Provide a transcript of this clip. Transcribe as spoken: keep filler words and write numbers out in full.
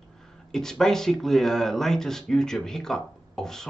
It's basically a latest YouTube hiccup of sorts.